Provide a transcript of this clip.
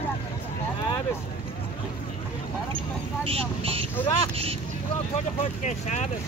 شاباش۔ پورا، پورا فٹ فٹ کے، شاباش۔